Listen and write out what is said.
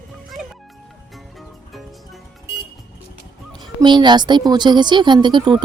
Main রাস্তায় পৌঁছে গেছি, এখান থেকে টোটো।